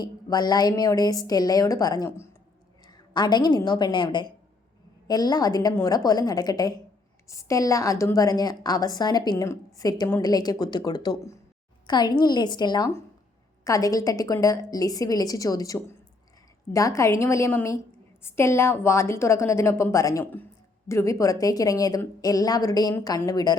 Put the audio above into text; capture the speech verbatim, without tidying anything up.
വല്ലായ്മയോടെ സ്റ്റെല്ലയോട് പറഞ്ഞു. അടങ്ങി നിന്നോ പെണ്ണേ അവിടെ. എല്ലാം അതിന്റെ മുറ പോലെ നടക്കട്ടെ. സ്റ്റെല്ല അതും പറഞ്ഞ് അവസാന പിന്നും സെറ്റുമുണ്ടിലേക്ക് കുത്തിക്കൊടുത്തു. കഴിഞ്ഞില്ലേ സ്റ്റെല്ല? കതകിൽ തട്ടിക്കൊണ്ട് ലിസി വിളിച്ചു ചോദിച്ചു. ദാ കഴിഞ്ഞു വലിയ മമ്മി, സ്റ്റെല്ല വാതിൽ തുറക്കുന്നതിനൊപ്പം പറഞ്ഞു. ധ്രുവി പുറത്തേക്കിറങ്ങിയതും എല്ലാവരുടെയും കണ്ണ് വിടർന്നു.